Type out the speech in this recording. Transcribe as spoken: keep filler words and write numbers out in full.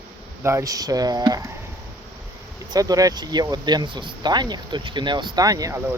Далі. І це, до речі, є один з останніх, точки не останній, але.